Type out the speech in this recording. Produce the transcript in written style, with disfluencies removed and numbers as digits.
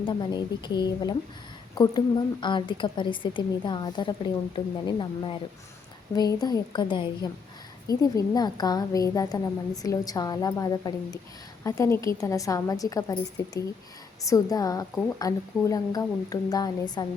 అనేది కేవలం కుటుంబం ఆర్థిక పరిస్థితి మీద ఆధారపడి ఉంటుందని నమ్మారు. వేద యొక్క ధైర్యం. ఇది విన్నాక వేద తన మనసులో చాలా బాధపడింది. అతనికి తన సామాజిక పరిస్థితి సుధకు అనుకూలంగా ఉంటుందా అనే.